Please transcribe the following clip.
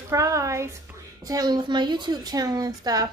Prize to help me with my YouTube channel and stuff.